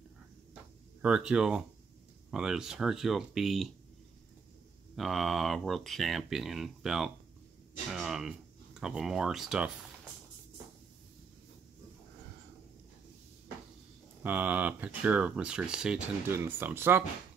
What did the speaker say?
Hercule. Well, there's Hercule B. World Champion belt. A couple more stuff. Picture of Mr. Satan doing the thumbs up.